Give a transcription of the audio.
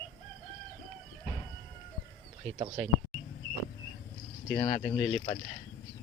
Pakita ko sa inyo. Tingnan natin yung lilipad.